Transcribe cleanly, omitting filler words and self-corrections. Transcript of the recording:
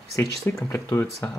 Все часы комплектуются